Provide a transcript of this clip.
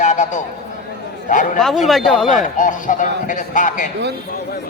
আগত। বাবুল ভাইটা ভালো হয়। অসাধারণ খেলে থাকেন।